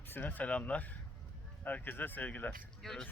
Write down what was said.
Hepsine selamlar. Herkese sevgiler. Görüşmek